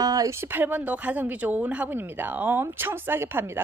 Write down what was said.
68번도 가성비 좋은 화분입니다. 엄청 싸게 팝니다.